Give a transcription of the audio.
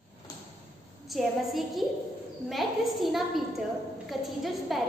जय मसीह की। मैं Christina Peter, cathedral.